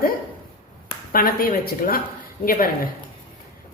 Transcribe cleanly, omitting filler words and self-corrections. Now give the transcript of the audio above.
பணத்தையும் வச்சுக்கலாம். இங்கே பாருங்க.